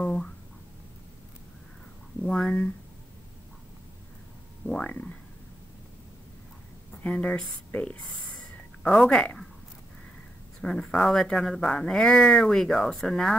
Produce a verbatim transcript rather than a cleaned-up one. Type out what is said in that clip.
One, one, and our space. Okay, so we're gonna follow that down to the bottom. There we go. So now